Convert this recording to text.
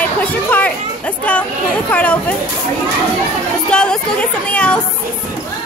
Push your cart. Let's go. Pull the cart open. Let's go. Let's go get something else.